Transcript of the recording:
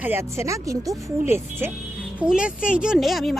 যাচ্ছে না, কিন্তু ফুল এসছে। ফুল এসছে এই জন্যে আমি।